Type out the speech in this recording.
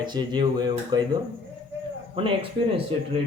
છે, જેવું એવું કહી દો. મને એક્સપિરિયન્સ છે ટ્રેડ.